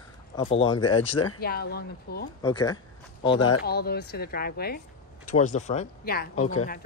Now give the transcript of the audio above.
Up along the edge there? Yeah, along the pool. Okay. All that? All those to the driveway. Towards the front? Yeah. Okay.